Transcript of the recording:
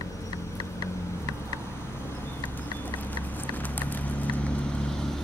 (no speech)